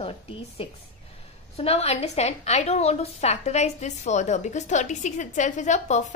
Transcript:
36. So now understand, I don't want to factorize this further because 36 itself is a